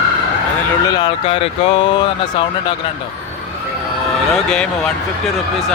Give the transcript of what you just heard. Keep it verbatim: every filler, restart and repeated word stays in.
അതിനുള്ളിൽ ആൾക്കാരൊക്കെ തന്നെ സൗണ്ട് ഉണ്ടാക്കുന്നുണ്ടോ. ഓരോ game one fifty rupees.